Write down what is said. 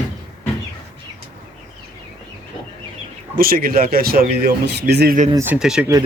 Bu şekilde arkadaşlar videomuz. Bizi izlediğiniz için teşekkür ederim.